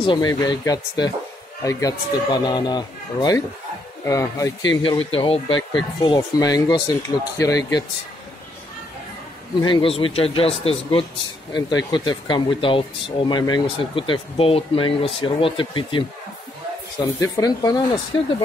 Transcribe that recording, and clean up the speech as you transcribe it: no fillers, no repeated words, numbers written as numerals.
So maybe I got the banana right. I came here with the whole backpack full of mangoes, and look here, I get mangoes which are just as good, and I could have come without all my mangoes and could have bought mangoes here. What a pity. Some different bananas here. The